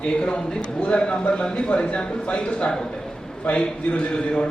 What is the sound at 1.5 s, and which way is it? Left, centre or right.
A man's voice, left.